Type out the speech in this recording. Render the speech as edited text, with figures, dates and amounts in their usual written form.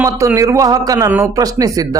ಮತ್ತು ನಿರ್ವಾಹಕನನ್ನು ಪ್ರಶ್ನಿಸಿದ್ದಾರೆ.